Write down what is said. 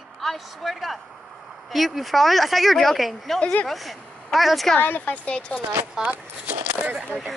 I swear to God. You promise? I thought you were joking. No, it's broken. All right, let's go. Fine if I stay till 9 o'clock.